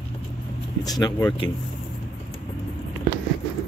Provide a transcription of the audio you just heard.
It's not working.